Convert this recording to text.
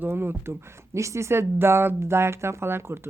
Onu unuttum. İşte ise dayaktan falan kurtuldu.